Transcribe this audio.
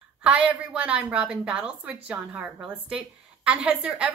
Hi everyone, I'm Robin Battles with John Hart Real Estate. And has there ever